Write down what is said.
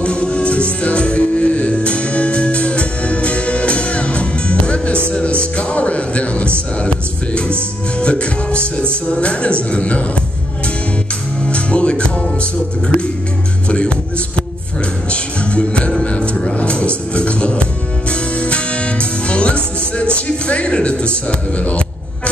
To stop it. Remy said a scar ran down the side of his face. The cop said, son, that isn't enough. Well, he called himself the Greek, but he only spoke French. We met him after hours at the club. Melissa said she fainted at the sight of it all.